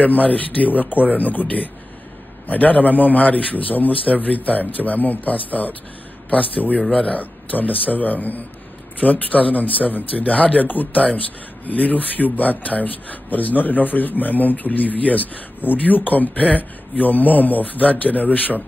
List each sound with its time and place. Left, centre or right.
0.0 s speech: left
6.9 s speech: centre
7.2 s speech: left